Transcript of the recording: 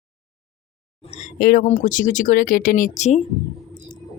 এইরকম কুচি কুচি করে কেটে নিচ্ছি।